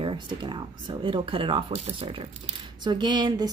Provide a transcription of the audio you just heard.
Sticking out, so it'll cut it off with the serger. So again, this